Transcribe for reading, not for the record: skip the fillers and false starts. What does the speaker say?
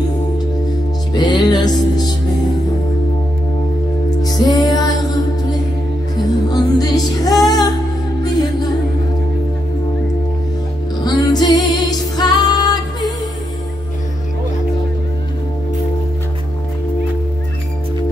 Ich will das nicht mehr. Ich sehe eure Blicke und ich höre, wie ihr lacht. Und ich frag mich.